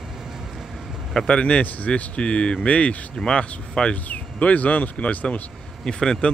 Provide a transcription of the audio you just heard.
Catarinenses, este mês de março faz 2 anos que nós estamos enfrentando